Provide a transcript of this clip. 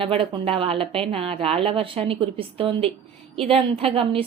కనబడకుండా వాళ్ళపైన రాళ్ల వర్షాన్ని కురిపిస్తోంది. ఇదంతా.